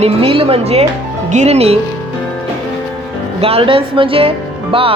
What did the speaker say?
आणि मिल म्हणजे गिरणी. गार्डन्स म्हणजे बाग.